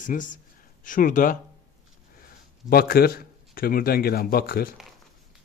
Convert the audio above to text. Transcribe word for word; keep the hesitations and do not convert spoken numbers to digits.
Şurada bakır, kömürden gelen bakır.